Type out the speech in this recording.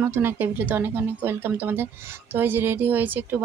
নতুন একটা ভিডিওতে অনেক অনেক welcome তোমাদের। তো এই যে রেডি হয়েছে একটু।